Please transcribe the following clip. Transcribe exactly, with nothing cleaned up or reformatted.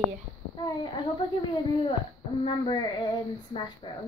Alright, I hope I can be a new member in Smash Bros.